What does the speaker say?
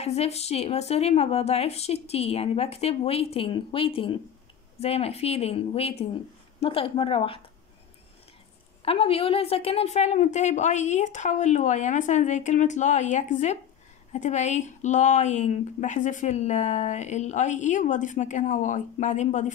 بحذفش، sorry، ما بضعفش ال T، يعني بكتب waiting waiting زي ما feeling waiting، نطقت مرة واحدة. اما بيقول إذا كان الفعل منتهي ب IE تحول ل Y، يعني مثلا زي كلمة lie يكذب هتبقى إيه؟ lying، بحذف ال IE وبضيف مكانها Y، بعدين بضيف.